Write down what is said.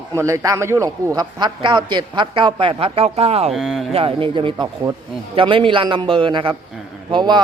หมดเลยตามอายุหลวงปู่ครับพัด97พัด98พัด99ใช่นี่จะมีตอกโค้ดจะไม่มี run number นะครับ เพราะว่า